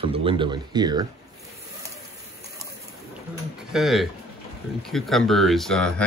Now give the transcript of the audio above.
From the window in here. Okay, the cucumber is